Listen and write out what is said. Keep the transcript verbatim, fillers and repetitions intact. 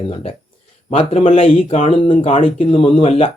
മാത്രമല്ല, ഈ കാണുന്നതും കാണിക്കുന്നതുമൊന്നുമല്ല.